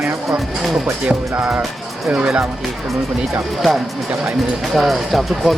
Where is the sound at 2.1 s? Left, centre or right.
Right.